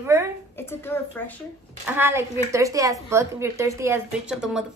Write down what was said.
It's a good refresher. Like if you're thirsty as fuck, if you're thirsty as bitch of the mother.